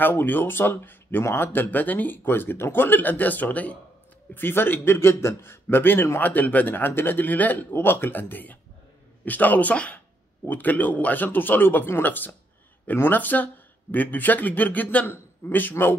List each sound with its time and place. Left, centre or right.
0.0 s speech: left
4.3 s a man's voice: left